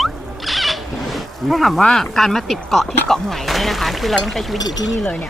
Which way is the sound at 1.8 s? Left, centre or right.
Centre.